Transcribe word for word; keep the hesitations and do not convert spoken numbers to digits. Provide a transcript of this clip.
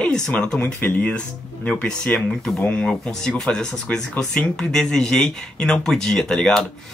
É isso, mano, eu tô muito feliz. Meu P C é muito bom, eu consigo fazer essas coisas que eu sempre desejei e não podia, tá ligado?